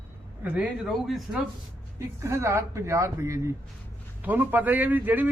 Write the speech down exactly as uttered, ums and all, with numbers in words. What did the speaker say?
رینج رہو گی صرف اک ہزار پنجاہ روپے جی۔ تہانوں پتہ ہی ہے وی جیہڑی وی۔